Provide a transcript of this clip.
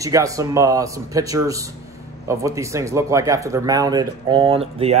You got some pictures of what these things look like after they're mounted on the